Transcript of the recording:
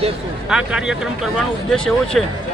આ કાર્યક્રમ કરવાનો ઉદ્દેશ એવો છે.